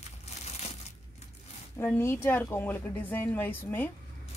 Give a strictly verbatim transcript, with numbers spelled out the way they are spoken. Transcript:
நல்லா நீட்டாக இருக்கும் உங்களுக்கு டிசைன் வைஸுமே.